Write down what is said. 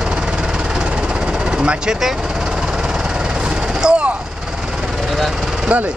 Machete. ¡Oh! Dale.